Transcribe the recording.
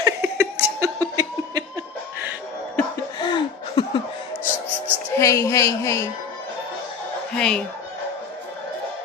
Are you doing? Hey, hey, hey. Hey.